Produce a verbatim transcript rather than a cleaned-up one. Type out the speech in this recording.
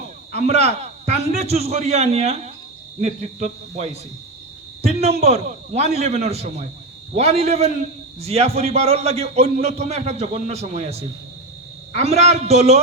আমরা তান্ডে চুজ করিয়া আনিয়া নেতৃত্ব বয়াইছি। তিন নম্বর, ওয়ান ইলেভেনের সময়, ওয়ান ইলেভেন জিয়া পরিবারের লাগে অন্যতম একটা জঘন্য সময় আছিল। আমরা আর দল।